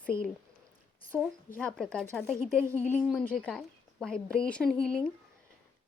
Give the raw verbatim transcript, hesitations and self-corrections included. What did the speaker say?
Cell. So ह्या प्रकारच्या. आता इथे हिलिंग म्हणजे काय? Vibration healing.